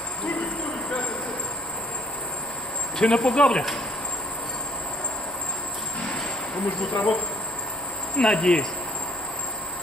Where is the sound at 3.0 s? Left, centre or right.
Left.